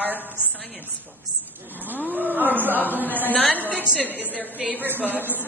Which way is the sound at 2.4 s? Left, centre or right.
Right.